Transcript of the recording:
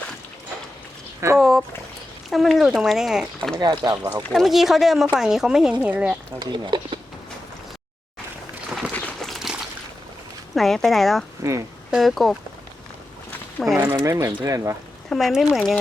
กบแล้วมันหลุดออกมาได้ไง เขาไม่กล้าจับว่ะเขากลัว แล้วเมื่อกี้เขาเดินมาฝั่งนี้เขาไม่เห็นเห็นเลยอะ เอาจริงเหรอ ไหนไปไหนแล้ว อืม เออกบเหมือน ทำไมมันไม่เหมือนเพื่อนวะ ทำไมไม่เหมือนยังไง